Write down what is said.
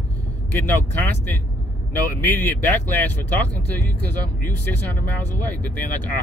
get no constant, no immediate backlash for talking to you because I'm you 600 miles away. But then, like, I